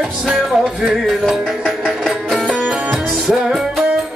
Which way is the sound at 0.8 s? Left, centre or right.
Centre.